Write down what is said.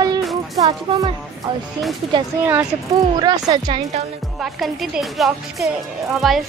Root पे आ चुका हूँ मैं और सीन कुछ ऐसे यहाँ से पूरा सुरजानी टाउन। बात करनी थी डेली ब्लॉग्स के हवाले।